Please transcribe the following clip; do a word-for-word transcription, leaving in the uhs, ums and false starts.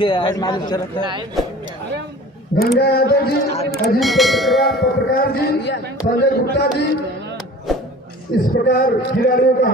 आज मालूम चला था। गंगा यादव जी, अजीत पत्रकार पत्रकार जी, संजय गुप्ता जी, इस प्रकार खिलाड़ियों का।